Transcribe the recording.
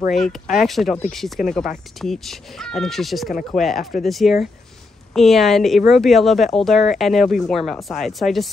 Break. I actually don't think she's gonna go back to teach. I think she's just gonna quit after this year. And Avrill will be a little bit older and it'll be warm outside. So I just